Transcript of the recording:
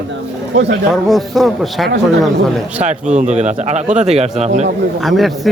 সর্বোচ্চ 60 পরিমাণ চলে। 60 পর্যন্ত কেনা আছে। আর কোথা থেকে আসছেন আপনি? আমি আসছি।